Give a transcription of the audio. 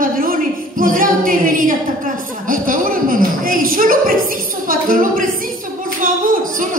Ladrones. ¿Podrá usted venir hasta casa? ¿Hasta ahora, hermana? Ey, yo lo preciso, pastor, lo preciso, por favor. Son las